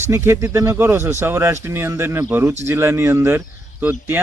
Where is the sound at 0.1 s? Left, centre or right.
Right.